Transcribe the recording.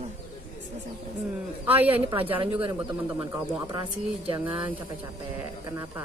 Selesai operasi. Oh iya, ini pelajaran juga nih buat teman-teman. Kalau mau operasi jangan capek-capek. Kenapa?